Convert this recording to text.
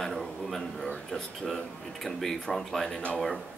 or woman, or just it can be frontline in our